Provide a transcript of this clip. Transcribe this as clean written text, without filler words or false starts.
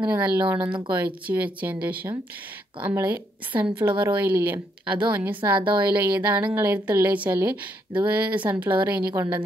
അങ്ങനെ നല്ലോണം ഒന്ന് കുഴച്ച് വെച്ചതിന് ശേഷം നമ്മൾ സൺഫ്ലവർ ഓയിലില്ലേ, അതോ ഇനി സാധാ ഓയിലോ ഏതാണ് നിങ്ങളെ അടുത്തുള്ളത് വെച്ചാൽ, ഇത് സൺഫ്ലവർ ഇനി കൊണ്ടുവന്ന്.